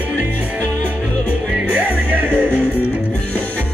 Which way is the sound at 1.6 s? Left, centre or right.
Right.